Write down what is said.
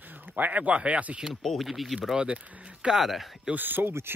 Égua véia assistindo porra de Big Brother. Cara, eu sou do